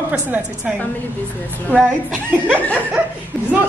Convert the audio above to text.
Person at a time. Family business now. Right? It's not.